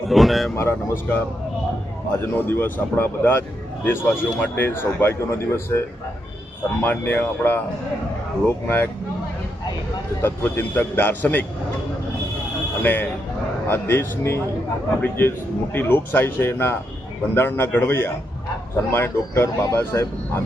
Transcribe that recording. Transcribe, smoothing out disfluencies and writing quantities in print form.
સૌને મારા નમસ્કાર. આજનો દિવસ આપણા બધા જ દેશવાસીઓ માટે સૌભાગ્યનો દિવસ છે. સન્માન્ય આપણા લોકનાયક, તત્વચિંતક, દાર્શનિક અને આ દેશની આપણી જે મોટી લોકશાહી છે એના બંધારણના ઘડવૈયા સન્માન્ય ડૉક્ટર બાબા સાહેબ.